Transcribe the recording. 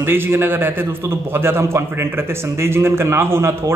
संदेश झिंगन अगर रहते दोस्तों तो बहुत ज्यादा हम कॉन्फिडेंट रहते। संदेश झिंगन का ना होना थोड़ा